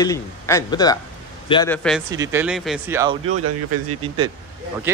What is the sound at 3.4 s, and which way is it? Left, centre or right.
Speech, right.